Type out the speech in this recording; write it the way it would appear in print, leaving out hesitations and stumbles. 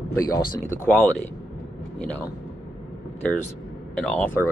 But you also need the quality. You know, there's an author.